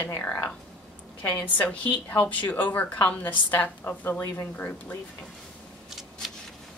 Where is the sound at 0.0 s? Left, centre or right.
Left.